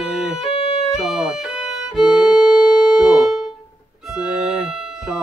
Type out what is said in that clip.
3 4 1 2 3 4.